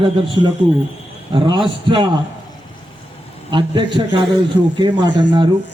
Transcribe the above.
కార్యదర్శులకు రాష్ట్ర అధ్యక్ష కార్యదర్శులు ఒకే మాట అన్నారు.